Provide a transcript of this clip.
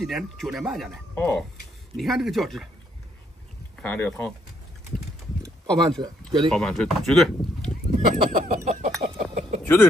7点9点半家的。哦，你看这个饺子，看看这个汤，泡饭吃，绝对泡饭吃，绝对，绝对。